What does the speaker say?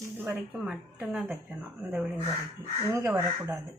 இது வரைக்கும் மட்டும்தான் தைக்கணும். இந்த விளிம்பு வரைக்கும், இங்கே வரக்கூடாது.